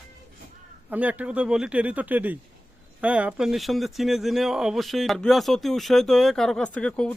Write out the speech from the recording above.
আমি একটা কথা বলি, টেডি তো টেডি। হ্যাঁ, আপনার নিঃসন্দেহে চিনে জেনে অবশ্যই। আর বিয়াস অতি উৎসাহিত হয়ে কারো কাছ থেকে কবুতর।